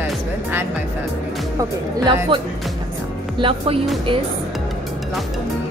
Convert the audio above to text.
As well and my family. Okay. Love for you is? Love for me.